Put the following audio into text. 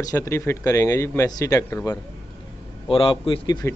छतरी फिट करेंगे जी Massey tractor पर, और आपको इसकी।